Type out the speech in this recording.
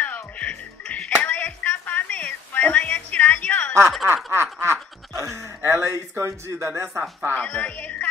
Ela ia escapar mesmo, ela ia tirar a aliança. Ela é escondida, né, safada? Ela ia.